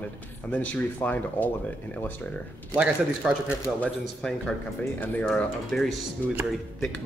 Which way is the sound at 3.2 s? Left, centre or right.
Centre.